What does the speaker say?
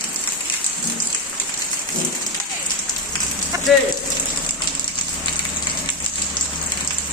Sì.